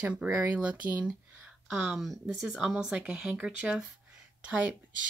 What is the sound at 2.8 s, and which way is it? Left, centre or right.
Speech, centre.